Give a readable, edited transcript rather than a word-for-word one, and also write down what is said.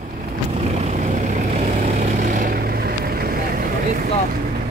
Ecco, visto?